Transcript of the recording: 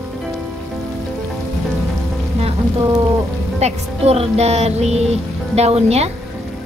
Nah, untuk tekstur dari daunnya.